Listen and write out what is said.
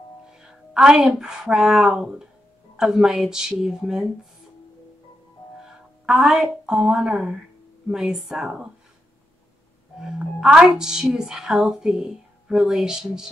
I am proud of my achievements. I honor myself. I choose healthy relationships.